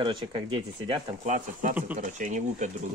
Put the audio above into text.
Короче, как дети сидят, там клацают, клацают, короче, они лупят друг.